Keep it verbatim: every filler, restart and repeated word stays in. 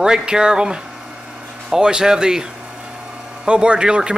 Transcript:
Great care of them. Always have the Hobart dealer come